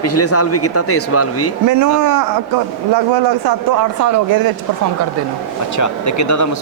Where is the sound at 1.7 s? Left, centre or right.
Right.